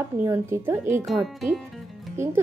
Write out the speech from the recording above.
নিয়ন্ত্রিত এই ঘরটি কিন্তু।